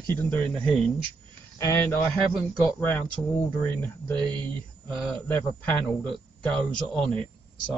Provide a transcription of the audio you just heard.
Than doing the hinge, and I haven't got round to ordering the leather panel that goes on it. So.